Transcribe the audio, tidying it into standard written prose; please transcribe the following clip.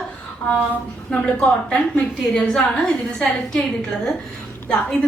നമ്മൾ cotton materials ആണ് ഇതിന് സെലക്ട് ചെയ്തിട്ടുള്ളത്. ഇത്.